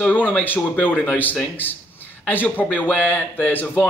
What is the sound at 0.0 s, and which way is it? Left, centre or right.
A man's voice, left.